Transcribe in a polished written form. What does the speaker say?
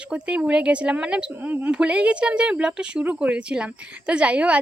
করতেই ভুলে গেছিলাম, মানে ভুলেই গেছিলাম যে আমি ব্লগটা শুরু করেছিলাম। তো যাই হোক।